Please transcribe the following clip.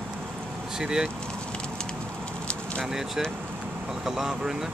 You see the down the edge there? Got like a lava in there.